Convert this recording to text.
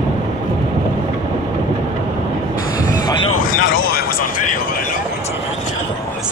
I know not all of it was on video, but I know one time I had the camera on.